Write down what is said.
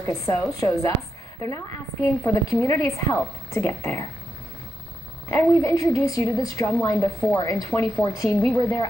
So shows us they're now asking for the community's help to get there. And we've introduced you to this drumline before. In 2014, we were there.